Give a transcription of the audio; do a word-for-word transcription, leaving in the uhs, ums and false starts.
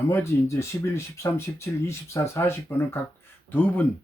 나머지 이제 십일, 십삼, 십칠, 이십사, 사십 번은 각 두 분.